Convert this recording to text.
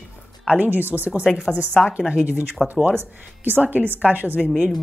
Além disso, você consegue fazer saque na rede 24 horas, que são aqueles caixas vermelhos.